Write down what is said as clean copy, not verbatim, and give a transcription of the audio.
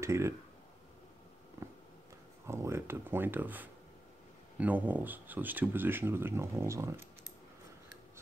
Rotate it all the way up to the point of no holes. So there's two positions where there's no holes on it.